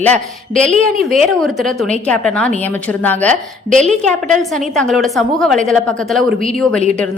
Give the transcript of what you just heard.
டெல்லி அணி வேற ஒருத்தரை துணை கேப்டனா நியமிச்சிருந்தாங்க. டெல்லி கேபிட்டல்ஸ் அணி தங்களோட சமூக வலைதள பக்கத்துல ஒரு வீடியோ வெளியிட்டிருந்தாங்க.